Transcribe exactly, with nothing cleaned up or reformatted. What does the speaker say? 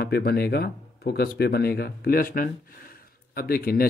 पे बनेगा, फोकस पे बनेगा। Clear student. अब देखिए।